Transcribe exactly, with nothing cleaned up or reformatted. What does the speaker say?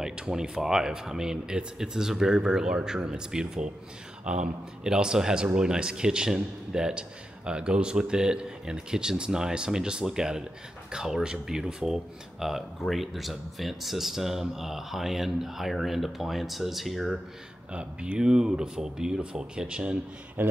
Like twenty-five. I mean, it's, it's, it's a very, very large room. It's beautiful. Um, it also has a really nice kitchen that uh, goes with it, and the kitchen's nice. I mean, just look at it. The colors are beautiful. Uh, great. There's a vent system, uh, high-end, higher end appliances here. Uh, beautiful, beautiful kitchen. And